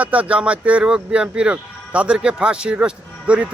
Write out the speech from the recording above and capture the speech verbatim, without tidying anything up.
তা জামায়াতের হোক, বিএনপির হোক, তাদেরকে ফাঁসির দড়িতে।